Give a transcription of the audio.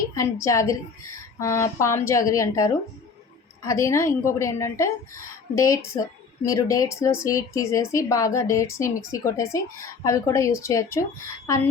And jaggery, palm jaggery అంటారు అదేనా. ఇంకొకటి ఏంటంటే డేట్స్. మీరు డేట్స్లో సీడ్ తీసేసి బాగా డేట్స్ని మిక్సీ కొట్టేసి అవి కూడా యూస్ చేయొచ్చు.